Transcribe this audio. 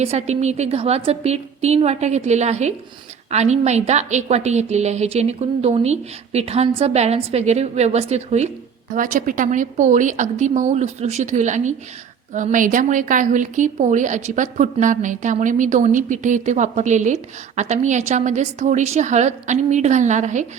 यासाठी मी इथे गव्हाचं पीठ 3 वाट्या घेतलेलं आहे आणि मैदा 1 वाटी घेतलेला आहे, जेणेकरून दोन्ही पिठांचं बॅलन्स वगैरे व्यवस्थित होईल. गव्हाच्या पिठामुळे पोळी अगदी मऊ लुसलुशीत होईल आणि मैद्यामुळे काय होईल की पोळी अजिबात फुटणार नाही. त्यामुळे मी दोन्ही पिठे इथे वापरलेले आहेत. आता मी याच्यामध्येच थोडीशी हळद आणि मीठ घालणार आहे.